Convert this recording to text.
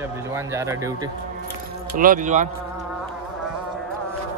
अब रिजवान जा रहा है ड्यूटी। चलो रिजवान।